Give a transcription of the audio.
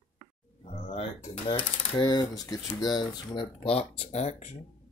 All right, the next pair, let's get you guys some of that box action.